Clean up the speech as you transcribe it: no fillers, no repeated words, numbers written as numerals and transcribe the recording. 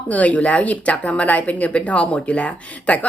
เงยอยู่แล้ว หยิบจับทำอะไรเป็นเงินเป็นทองหมดอยู่แล้ว แต่ก็